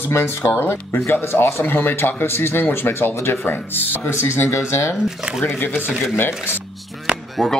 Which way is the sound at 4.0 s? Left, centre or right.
Left.